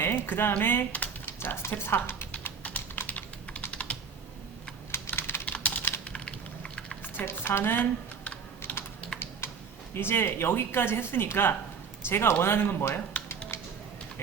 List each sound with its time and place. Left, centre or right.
0.0 s a sound: left
0.6 s speech: left
1.2 s a sound: left
1.9 s speech: left
2.6 s typing: left
3.7 s computer keyboard: centre
4.9 s computer keyboard: left
5.5 s typing: left
7.2 s speech: left
8.2 s typing: left
9.9 s speech: left